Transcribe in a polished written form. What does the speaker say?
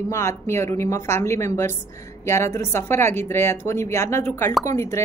ನಿಮ್ಮ ಆತ್ಮೀಯರು, ನಿಮ್ಮ ಫ್ಯಾಮಿಲಿ ಮೆಂಬರ್ಸ್ ಯಾರಾದರೂ ಸಫರ್ ಆಗಿದ್ದರೆ ಅಥವಾ ನೀವು ಯಾರನ್ನಾದ್ರೂ ಕಳ್ಕೊಂಡಿದ್ರೆ.